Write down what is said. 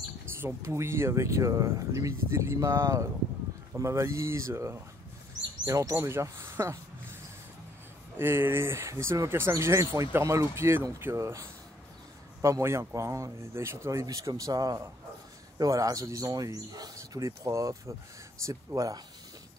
Se sont pourris avec l'humidité de Lima dans ma valise, il y a longtemps déjà. Et les seuls mocassins que j'ai, ils me font hyper mal aux pieds, donc pas moyen quoi. Hein, d'aller chanter dans les bus comme ça. Et voilà, soi-disant, c'est tous les profs, c'est voilà.